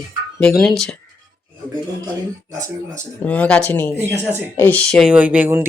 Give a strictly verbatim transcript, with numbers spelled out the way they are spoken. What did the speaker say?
বেগুন এনেছে? বেগুন তো আমি গাছে বেগুন আছে তো। আমার কাছে নেই। এই গাছে আছে। এই সেই ওই বেগুন।